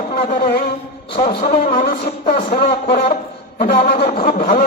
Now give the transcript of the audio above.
আপনাদের এই সবসময় মানসিকতা সেবা করার, এটা আমাদের খুব ভালো।